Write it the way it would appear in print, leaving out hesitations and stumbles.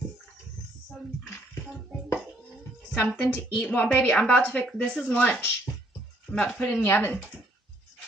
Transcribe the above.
Something to eat. Something to eat. Well, baby, I'm about to fix... This is lunch. I'm about to put it in the oven.